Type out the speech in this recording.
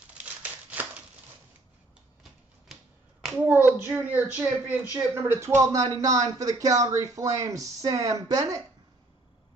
World Junior Championship, number to 1299 for the Calgary Flames, Sam Bennett.